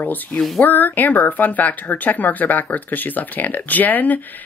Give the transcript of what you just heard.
You were. Amber, fun fact, her check marks are backwards because she's left-handed. Jen